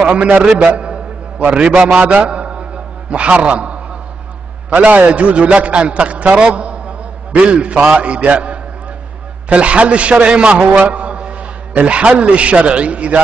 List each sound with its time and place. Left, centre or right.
0.0 s a man's voice: right